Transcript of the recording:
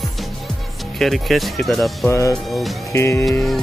Carry case kita dapat. Oke.